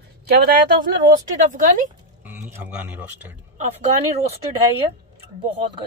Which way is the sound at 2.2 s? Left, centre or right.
Centre.